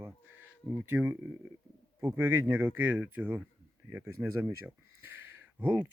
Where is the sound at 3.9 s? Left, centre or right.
Right.